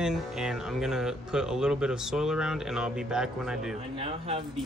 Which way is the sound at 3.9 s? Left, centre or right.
Right.